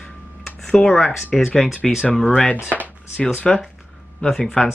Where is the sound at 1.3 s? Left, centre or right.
Centre.